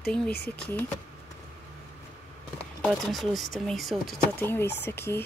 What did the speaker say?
Tenho esse aqui. Ó, translúcido também solto, só tenho esse aqui.